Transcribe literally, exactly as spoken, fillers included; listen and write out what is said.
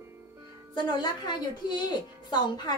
สนนราคาอยู่ที่ สองพัน